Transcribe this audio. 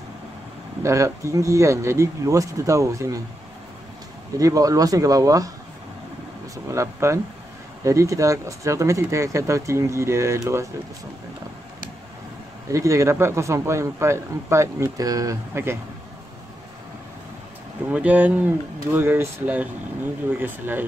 Darab tinggi kan. Jadi luas kita tahu sini. Jadi bawa luasnya ke bawah 0.8. Jadi kita secara automatik kita akan tahu tinggi dia, luas dia 0.8. Jadi kita akan dapat 0.44 meter. Okey. Kemudian dua garis selari. Ini dua garis selari.